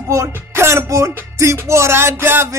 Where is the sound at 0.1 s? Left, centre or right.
Right.